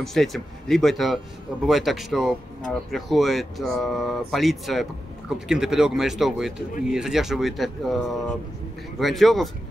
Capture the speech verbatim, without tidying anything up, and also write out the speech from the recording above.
С этим. Либо это бывает так, что э, приходит э, полиция, по каким-то предлогом арестовывает и задерживает э, волонтеров.